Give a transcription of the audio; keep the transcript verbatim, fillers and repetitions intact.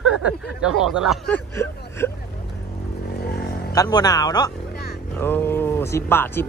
เจ้าของตลาด กันบัวหนาวเนาะ โอ้สิบบาทสิบ